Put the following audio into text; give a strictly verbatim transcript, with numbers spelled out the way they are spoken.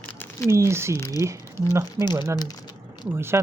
มีสีเนาะไม่เหมือนอัน เวอร์ชัน